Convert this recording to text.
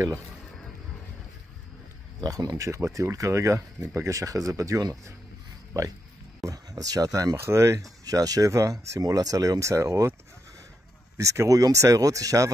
לא. אז אנחנו נמשיך בטיול כרגע, ניפגש אחרי זה בדיונות. ביי. אז שעתיים אחרי, שעה 7, סימולציה ליום סיירות. תזכרו, יום סיירות זה שעה.